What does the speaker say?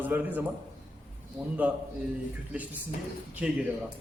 Verdiğin zaman onu da kötüleştirsin diye ikiye geri bıraktım.